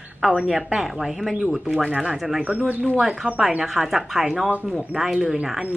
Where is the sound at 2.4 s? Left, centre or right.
Right.